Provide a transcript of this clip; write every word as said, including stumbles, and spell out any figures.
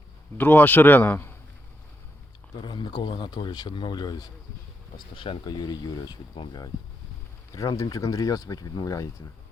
Друга шеренга. Таран Микола Анатолійович, відмовляюся. Пастушенко Юрій Юрійович, відмовляю. Сержант Демчук Андрій Йосипович відмовляється.